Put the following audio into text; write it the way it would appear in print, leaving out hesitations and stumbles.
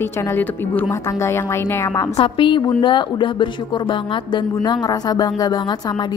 Channel YouTube ibu rumah tangga yang lainnya ya, Mams. Tapi Bunda udah bersyukur banget dan Bunda ngerasa bangga banget sama diri.